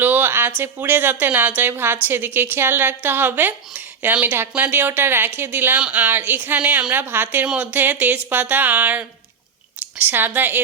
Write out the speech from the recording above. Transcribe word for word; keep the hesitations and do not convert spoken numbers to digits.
লো আছে পুড়ে যাতে না যায় ভাত, সেদিকে খেয়াল রাখতে হবে। আমি ঢাকনা দিয়ে ওটা রেখে দিলাম। আর এখানে আমরা ভাতের মধ্যে তেজপাতা আর সাদা।